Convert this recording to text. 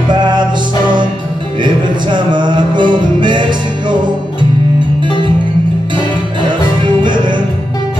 By the sun every time I go to Mexico. And I'm still willing.